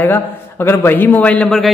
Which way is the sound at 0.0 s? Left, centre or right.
Left.